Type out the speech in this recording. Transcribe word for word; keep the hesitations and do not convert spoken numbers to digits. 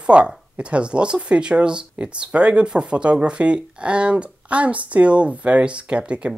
Far. It has lots of features, it's very good for photography, and I'm still very skeptic about